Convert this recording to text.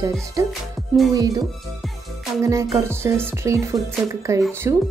വിചാരിച്ചിട്ട് മൂവ് ചെയ്തു. അങ്ങനെ കുറച്ച് സ്ട്രീറ്റ് ഫുഡ്സൊക്കെ കഴിച്ചു.